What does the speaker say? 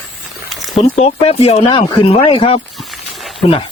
ฝนตกแป๊บเดียวน้ำขึ้นไว้ครับ คุณน่ะ